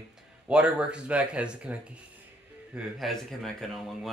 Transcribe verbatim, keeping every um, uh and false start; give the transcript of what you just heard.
Waterworks is back, has has a in a long while.